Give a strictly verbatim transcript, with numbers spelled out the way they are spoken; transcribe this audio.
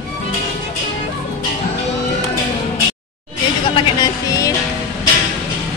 Dia juga pakai nasi.